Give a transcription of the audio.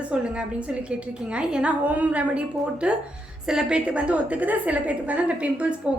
சொல்லுங்கள் அப்படின்னு சொல்லி கேட்டிருக்கீங்க. ஏன்னா ஹோம் ரெமடி போட்டு சில பேர்த்துக்கு வந்து ஒத்துக்குது, சில பேர்த்துக்கு வந்து அந்த பிம்பிள்ஸ் போக.